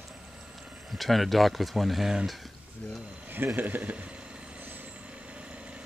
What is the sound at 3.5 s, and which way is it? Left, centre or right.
Speech, right.